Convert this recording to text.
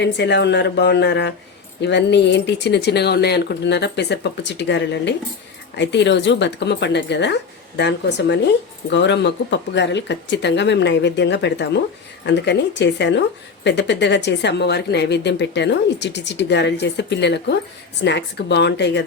Friends, ఎలా ఉన్నారు? బాగున్నారా? ఇవన్నీ ఏంటి చిన్న చిన్నగా ఉన్నాయి అనుకుంటున్నారా? పెసరపప్పు చిట్టి గారెలండి. అయితే ఈరోజు బతుకమ్మ పండగ కదా, దానికోసమని గౌరమ్మకు పప్పు గారెలు ఖచ్చితంగా మేము నైవేద్యంగా పెడతాము. అందుకని చేశాను. పెద్ద పెద్దగా చేసి అమ్మవారికి నైవేద్యం పెట్టాను. ఈ చిట్టి చిట్టి గారెలు చేస్తే పిల్లలకు స్నాక్స్కి బాగుంటాయి కదా.